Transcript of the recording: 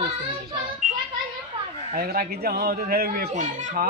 आ एकरा की जहाँ होते धरे हुए पानी।